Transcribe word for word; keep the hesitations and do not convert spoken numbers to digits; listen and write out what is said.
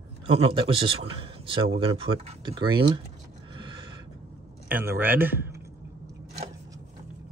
Oh, no, that was this one. So we're gonna put the green and the red.